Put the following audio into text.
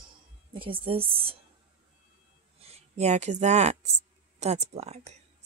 Because this, yeah, because that's black.